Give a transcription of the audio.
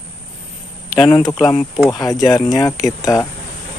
Dan untuk lampu hajarnya kita